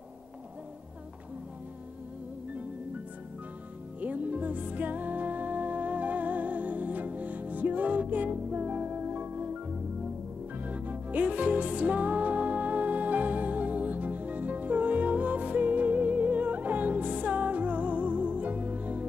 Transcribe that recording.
There are clouds in the sky. You'll get by if you smile through your fear and sorrow.